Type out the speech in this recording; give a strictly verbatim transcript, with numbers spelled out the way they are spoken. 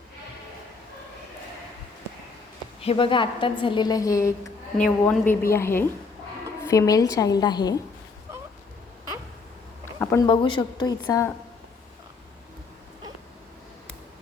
हे बघा, आत्ताच झालेलं हे एक न्यूबॉर्न बेबी आहे, फिमेल चाइल्ड आहे. आपण बघू शकतो हिचा.